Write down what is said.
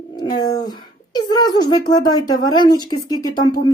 І зразу ж викладайте варенички, скільки там.